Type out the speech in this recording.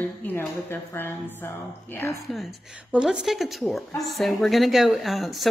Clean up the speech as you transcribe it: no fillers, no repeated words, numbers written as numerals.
You know, with their friends. So, yeah. That's nice. Well, let's take a tour. Okay. So we're going to go. So